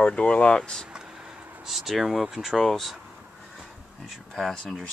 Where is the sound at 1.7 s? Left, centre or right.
Centre.